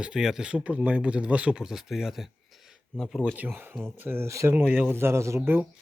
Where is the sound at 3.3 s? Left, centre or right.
Right.